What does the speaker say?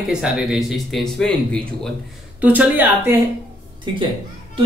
के सारे रेजिस्टेंस में इंडिविजुअल। तो चलिए आते हैं, ठीक है। तो।